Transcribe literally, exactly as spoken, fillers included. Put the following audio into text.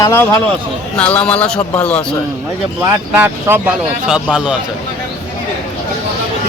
নালাও ভালো আছে। নালা মালা সব ভালো আছে। হুম, এই যে বাট টাট সব ভালো আছে। সব ভালো আছে।